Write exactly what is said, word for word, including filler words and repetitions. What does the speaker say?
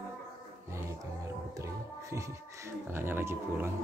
Ini kamar putri. Anaknya lagi pulang.